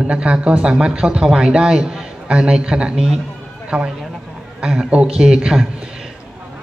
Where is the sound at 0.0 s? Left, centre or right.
Right.